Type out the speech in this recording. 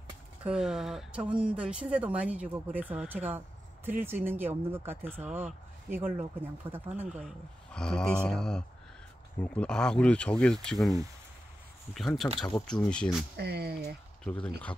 그 저분들 신세도 많이 주고 그래서 제가 드릴 수 있는 게 없는 것 같아서 이걸로 그냥 보답하는 거예요. 불대시라고. 아, 그렇구나. 아, 그리고 저기에서 지금 이렇게 한창 작업 중이신 예. 저기서 이제.